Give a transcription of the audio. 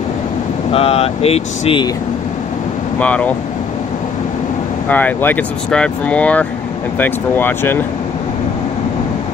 HC model. Alright, like and subscribe for more, and thanks for watching.